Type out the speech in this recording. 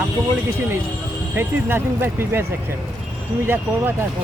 ভাগ্য বলে কিছু নেই। Fate is nothing but previous action. তুমি যা করবা তার।